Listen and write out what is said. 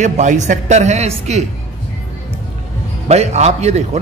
ये बाइसेक्टर हैं इसके। भाई आप ये देखो।